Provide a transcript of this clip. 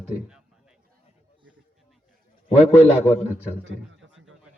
હોય કોઈ લાગવત નથી ચાલતી.